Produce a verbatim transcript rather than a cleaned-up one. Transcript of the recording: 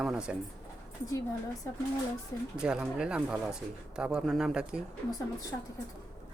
কেমন আছেন? জি ভালো আছে, আপনি ভালো আছেন? জি আলহামদুলিল্লাহ, আমি ভালো আছি। তা আপু, আপনার নামটা কি? মোসাম্মদ সাথী খাতুন।